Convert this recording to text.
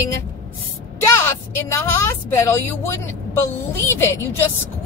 Stuff in the hospital. You wouldn't believe it. You just